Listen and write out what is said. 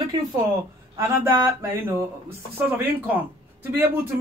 Looking for another source of income to be able to.